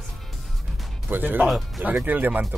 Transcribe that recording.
Pues yo diría que el diamante.